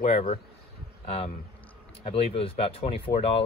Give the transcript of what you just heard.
Wherever. I believe it was about $24.